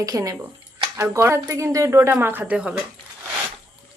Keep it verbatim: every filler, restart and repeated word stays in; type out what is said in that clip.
মেখে নেব। আর গরম থাকতে কিন্তু এই ডোটা মাখাতে হবে।